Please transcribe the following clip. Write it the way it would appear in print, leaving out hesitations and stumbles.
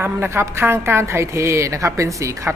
ำนะครับข้างก้านไทเทนะครับเป็นสีคา